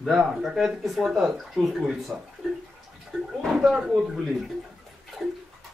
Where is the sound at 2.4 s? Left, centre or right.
Centre.